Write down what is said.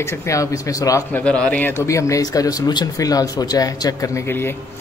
देख सकते हैं आप इसमें सुराख नज़र आ रहे हैं। तो अभी हमने इसका जो सोल्यूशन फ़िलहाल सोचा है चेक करने के लिए।